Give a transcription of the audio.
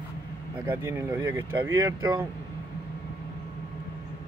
Acá tienen los días que está abierto.